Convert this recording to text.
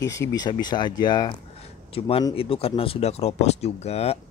Sih bisa-bisa aja, cuman itu karena sudah keropos juga.